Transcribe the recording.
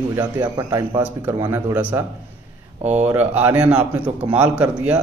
हो जाते, आपका टाइम पास भी करवाना है थोड़ा सा। और आर्यन आपने तो कमाल कर दिया।